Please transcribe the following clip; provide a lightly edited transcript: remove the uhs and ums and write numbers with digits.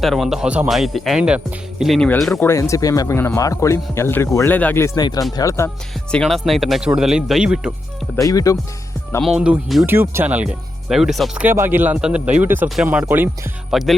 ಇರುವಂಥ ಹೊಸ ಮಾಹಿತಿ. ಆ್ಯಂಡ್ ಇಲ್ಲಿ ನೀವೆಲ್ಲರೂ ಕೂಡ NCPI ಮ್ಯಾಪಿಂಗನ್ನು ಮಾಡ್ಕೊಳ್ಳಿ. ಎಲ್ರಿಗೂ ಒಳ್ಳೇದಾಗಲಿ ಸ್ನೇಹಿತರು ಅಂತ ಹೇಳ್ತಾ ಸಿಗೋಣ ಸ್ನೇಹಿತರೆ ನೆಕ್ಸ್ಟ್ ವಿಡಿಯೋದಲ್ಲಿ. ದಯವಿಟ್ಟು ದಯವಿಟ್ಟು ನಮ್ಮ ಒಂದು ಯೂಟ್ಯೂಬ್ ಚಾನಲ್ಗೆ ದಯವಿಟ್ಟು ಸಬ್ಸ್ಕ್ರೈಬ್ ಆಗಿಲ್ಲ ಅಂತಂದರೆ ದಯವಿಟ್ಟು ಸಬ್ಸ್ಕ್ರೈಬ್ ಮಾಡ್ಕೊಳ್ಳಿ. ಪಕ್ಕದಲ್ಲಿ.